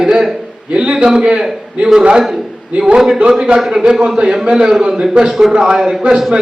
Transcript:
ಇದೆ. ಎಲ್ಲಿ ನಮಗೆ ನೀವು ಹೋಗಿ ಡೋಬಿ ಘಾಟ್ಗಳು ಬೇಕು ಅಂತ MLA ಅವ್ರಿಗೆ ಒಂದು ರಿಕ್ವೆಸ್ಟ್ ಕೊಟ್ರೆ, ಆ ರಿಕ್ವೆಸ್ಟ್ ಮೇಲೆ.